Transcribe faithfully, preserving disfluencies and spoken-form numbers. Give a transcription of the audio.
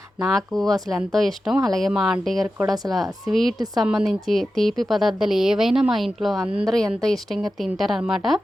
నాకు అసలు ఎంతో ఇష్టం. అలాగే మా ఆంటీ గారికి కూడా అసలు స్వీట్ సంబంధించి తీపి పదార్థాలు ఏవైనా మా ఇంట్లో అందరూ ఎంతో ఇష్టంగా తింటారనమాట.